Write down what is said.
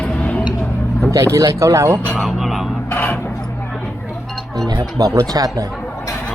น้ำใจกินอะไรเกาเหลา เกาเหลาเกาเหลาครับ เป็นไงครับ บอกรสชาติหน่อย